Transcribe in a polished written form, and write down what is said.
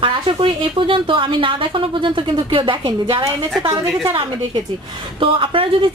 আর আশা করি এই পর্যন্ত আমি না দেখানো পর্যন্ত কিন্তু কেউ দেখেননি, যারা এনেছে তারা দেখেছে আর আমি দেখেছি। তো আপনারা যদি